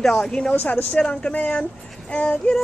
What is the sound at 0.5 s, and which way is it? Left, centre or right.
Speech, left.